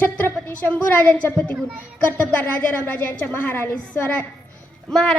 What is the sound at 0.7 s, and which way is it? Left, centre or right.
Child singing, centre.